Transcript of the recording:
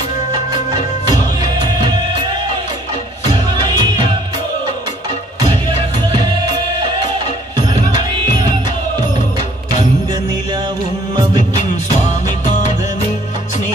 തങ്കനിലാവുമ്മ വയ്ക്കും സ്വാമി പാദമേ.